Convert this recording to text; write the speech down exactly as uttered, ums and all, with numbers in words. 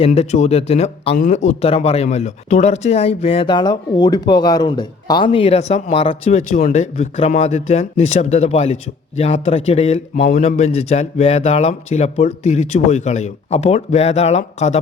എന്റെ ചോദ്യത്തിന് അങ്ങ് ഉത്തരം പറയുമല്ലോ. തുടർച്ചയായി വേതാളം ഓടിപ്പോകാറുണ്ട്. ആ നീരസം മറച്ചു വെച്ചുകൊണ്ട് വിക്രമാദിത്യൻ നിശബ്ദത പാലിച്ചു. യാത്രക്കിടയിൽ മൗനം ഭഞ്ജിച്ചാൽ വേതാളം ചിലപ്പോൾ തിരിച്ചുപോയി കളയും. അപ്പോൾ വേതാളം കഥ.